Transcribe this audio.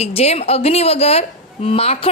જેમ અગ્નિ વગર માખણ.